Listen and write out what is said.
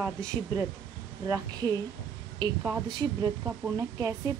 एकादशी व्रत रखे। एकादशी व्रत का पुण्य कैसे?